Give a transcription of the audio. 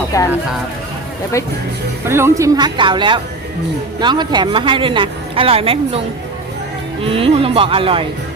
กัน ครับ เดี๋ยวไปคุณลุงชิมฮะเก๋าแล้ว น้องเขาแถมมาให้ด้วยนะ อร่อยไหมคุณลุง คุณลุงบอกอร่อย